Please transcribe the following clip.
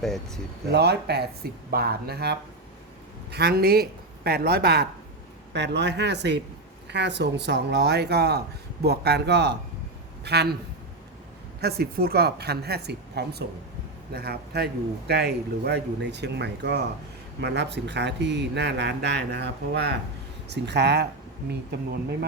80 180 บาทนะครับ ทางนี้ 800 บาท 850 ค่าส่ง 200 ก็บวกกันก็1,000ถ้า 10 ฟุตก็1,050พร้อมส่งนะครับ ถ้าอยู่ใกล้หรือว่าอยู่ในเชียงใหม่ก็มารับสินค้าที่หน้าร้านได้นะครับ เพราะว่าสินค้ามีจำนวนไม่มาก